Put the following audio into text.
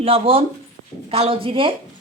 লবণ, কালো জিরে।